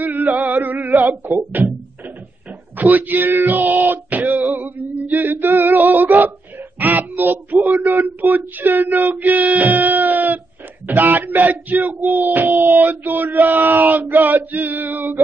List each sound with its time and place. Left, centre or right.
0.0 s a sound: right
1.5 s speech: right
2.8 s a sound: right
6.8 s child singing: right
7.6 s female singing: right
10.9 s speech: right